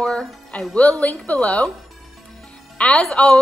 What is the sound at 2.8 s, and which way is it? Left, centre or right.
Speech, left.